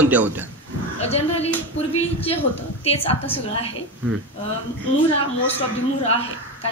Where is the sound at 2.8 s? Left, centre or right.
Centre.